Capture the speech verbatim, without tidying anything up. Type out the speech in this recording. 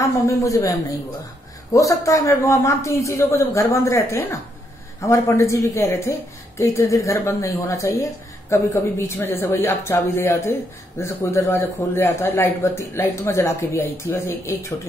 हाँ मम्मी, मुझे वहम नहीं हुआ। हो सकता है, मैं मानती हूँ इन चीजों को, जब घर बंद रहते हैं ना, हमारे पंडित जी भी कह रहे थे कि इतने देर घर बंद नहीं होना चाहिए। कभी कभी बीच में जैसे वही आप चाबी दे आते, जैसे कोई दरवाजा खोल दे आता है, लाइट बत्ती, लाइट तो मैं जला के भी आई थी वैसे, एक, एक छोटी।